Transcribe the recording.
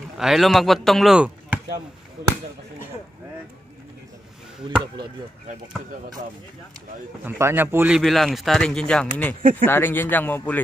Ayo lu mak potong lu. Puli dah pula dia. Nampaknya Puli bilang starring jinjang ini. Starring jinjang mau puli.